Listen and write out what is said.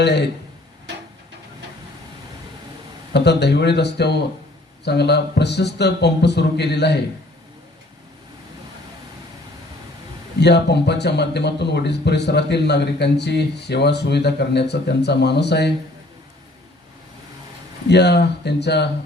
आहेत. आता दहिवळी रस्त्यावर चांगला प्रशस्त पंप सुरू केलेला आहे. या पंपाच्या माध्यमातून वडीज परिसरातील नागरिकांची सेवा सुविधा करण्याचा त्यांचा मानस आहे. या त्यांच्या.